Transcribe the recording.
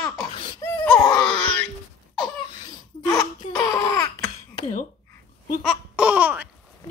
เดี๋ยว